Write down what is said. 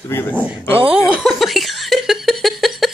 Oh my god.